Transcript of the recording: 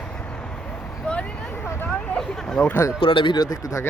আমরা উঠা পুরোটা ভিডিও দেখতে থাকেন।